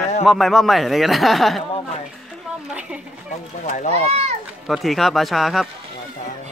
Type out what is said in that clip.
มอบใหม่มอบใหม่อะไรกันนะ มอบใหม่ ต้องหลายรอบ โทษทีครับอาชาครับ ราชา.